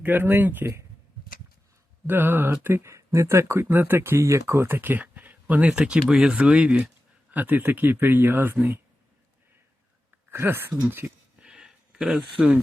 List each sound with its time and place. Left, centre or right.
0.0 s speech: right
0.6 s speech: right
2.0 s speech: right
10.3 s speech: right
11.3 s a sound: centre